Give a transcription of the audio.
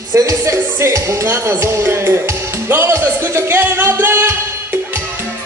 Se dice sí, con ganas, hombre. No los escucho, ¿quieren otra?